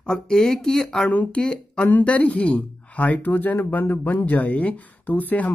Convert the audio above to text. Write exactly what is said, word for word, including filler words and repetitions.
अब एक ही अणु के अंदर ही हाइड्रोजन बंध बन जाए तो उसे हम।